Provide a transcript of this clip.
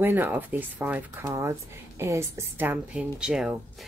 Winner of these 5 cards is Stampin' Jill.